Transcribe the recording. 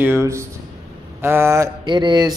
Used. It is.